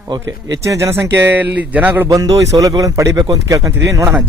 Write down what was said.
Okay, ಹೆಚ್ಚಿನ ಜನಸಂಖ್ಯೆಯಲ್ಲಿ ಜನಗಳು ಬಂದು ಈ ಸೌಲಭ್ಯಗಳನ್ನು ಪಡಿಬೇಕು ಅಂತ ಕೇಳ್ಕೊಂತಿದ್ವಿ. ನೋಡೋಣ.